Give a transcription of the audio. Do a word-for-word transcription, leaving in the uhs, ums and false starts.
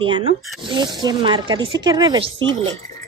¿No? ¿De qué marca? Dice que es reversible.